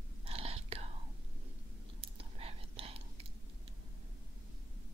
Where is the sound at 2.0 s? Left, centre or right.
Right.